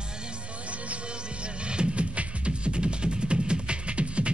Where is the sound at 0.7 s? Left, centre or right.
Right.